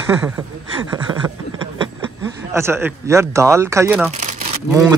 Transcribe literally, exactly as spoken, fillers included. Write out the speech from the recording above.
अच्छा एक यार दाल खाइए ना, मूंग।